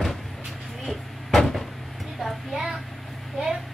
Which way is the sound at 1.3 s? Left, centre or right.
Centre.